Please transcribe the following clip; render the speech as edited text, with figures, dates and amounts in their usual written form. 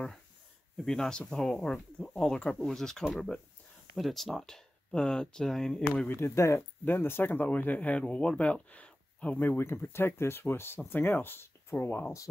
It'd be nice if the whole or all the carpet was this color, but it's not. But anyway, we did that. Then the second thought we had, well, what about how maybe we can protect this with something else for a while?